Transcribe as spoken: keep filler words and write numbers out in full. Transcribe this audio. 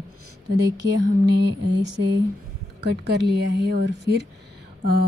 तो देखिए हमने इसे कट कर लिया है और फिर।